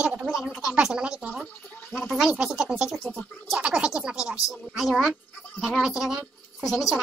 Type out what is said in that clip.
Серега погуляли, вон какая башня монолитная, да? Надо позвонить, спросить, как он себя чувствует. Че, такой хоккей смотрели вообще? Алло, здорово, Серега. Слушай, ну что,